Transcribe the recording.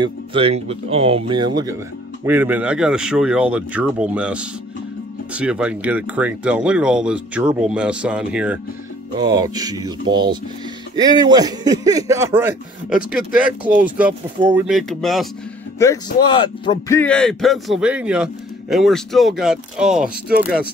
Thing, but oh man, look at that. Wait a minute, I got to show you all the gerbil mess. Let's see if I can get it cranked down. Look at all this gerbil mess on here. Oh, cheese balls. Anyway, all right, let's get that closed up before we make a mess. Thanks a lot from PA, Pennsylvania. And we're still got, oh, still got